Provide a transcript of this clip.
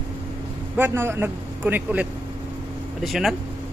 Ba't nag-connect ulit? Additional?